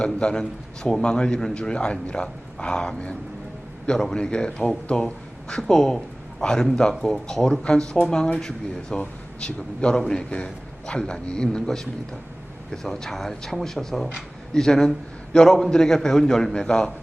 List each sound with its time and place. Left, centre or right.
0.0 s a man's voice: centre